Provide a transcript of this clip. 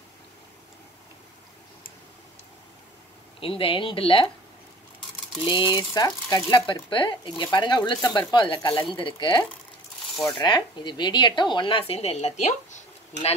இந்த எண்டில் லேசாக கடலைப்பருப்பு, இங்கே பாருங்கள் உளுத்தம்பருப்பும் அதில் கலந்துருக்கு, போடுறேன். இது வெடியட்டும், ஒன்றா சேர்ந்து எல்லாத்தையும்.